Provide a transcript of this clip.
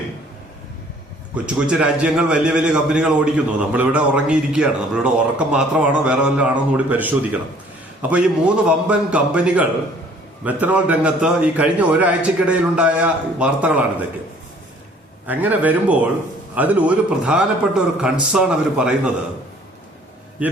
കൊച്ചു കൊച്ചു രാജ്യങ്ങൾ വലിയ വലിയ കമ്പനികൾ ഓടിക്കുന്നു. നമ്മളിവിടെ ഉറങ്ങിയിരിക്കുകയാണ്. നമ്മളിവിടെ ഉറക്കം മാത്രമാണോ വേറെ വല്ലതും ആണോ എന്ന് കൂടി പരിശോധിക്കണം. അപ്പൊ ഈ മൂന്ന് വമ്പൻ കമ്പനികൾ മെത്തനോൾ രംഗത്ത് ഈ കഴിഞ്ഞ ഒരാഴ്ചക്കിടയിലുണ്ടായ വാർത്തകളാണിതൊക്കെ. അങ്ങനെ വരുമ്പോൾ അതിൽ ഒരു പ്രധാനപ്പെട്ട ഒരു കൺസേൺ അവർ പറയുന്നത്, ഈ